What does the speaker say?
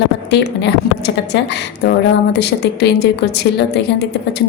পাত্তি মানে বাচ্চা কাচ্চা, তো ওরাও আমাদের সাথে একটু এনজয় করছিল। তো এখানে দেখতে পাচ্ছেন।